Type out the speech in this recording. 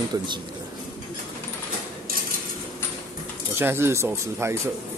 等级的。我现在是手持拍摄。